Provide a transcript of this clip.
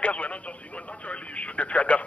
Gas were not just, naturally you shoot the tear gas.